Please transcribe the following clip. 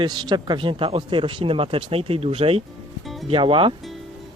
Jest szczepka wzięta od tej rośliny matecznej, tej dużej, biała.